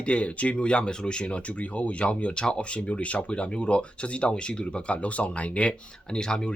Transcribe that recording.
တဲ့ကြေးမျိုးရမယ်ဆိုလို့ရှိရင်တော့ Dewsbury Hall ကိုရောင်းပြီးတော့ခြား option မျိုးတွေရှာဖွေတာမျိုးတော့ Chelsea တာဝန်ရှိသူတွေဘက်ကလုပ်ဆောင်နိုင်တဲ့အနေအထားမျိုး။